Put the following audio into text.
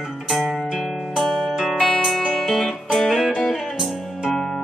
(no speech)